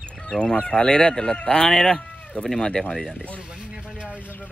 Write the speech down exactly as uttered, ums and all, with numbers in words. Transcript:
रौमा फालेर त्यसलाई तानेर त्यो पनि म देखाउँदै जाँदैछु।